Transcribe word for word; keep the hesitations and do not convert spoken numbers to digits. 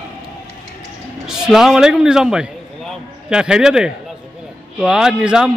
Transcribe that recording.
अस्सलाम वालेकुम निज़ाम भाई, क्या खैरियत है? तो आज निज़ाम।